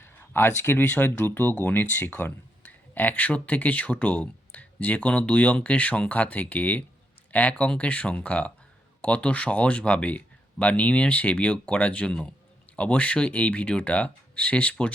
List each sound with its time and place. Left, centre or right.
0.0 s speech: left; by 14.9 s centre